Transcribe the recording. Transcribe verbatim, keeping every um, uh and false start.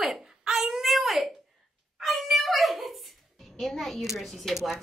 It! I knew it! I knew it! In that uterus, you see a black